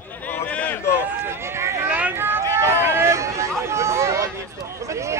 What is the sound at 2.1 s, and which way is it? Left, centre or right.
Run, right.